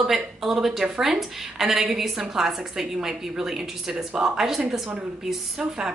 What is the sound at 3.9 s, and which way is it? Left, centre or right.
Speech, right.